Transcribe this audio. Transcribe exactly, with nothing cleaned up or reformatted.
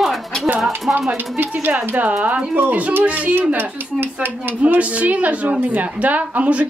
Да, мама любит тебя, да. Ты же мужчина. Хочу с ним с одним Мужчина же у меня, да? А мужики.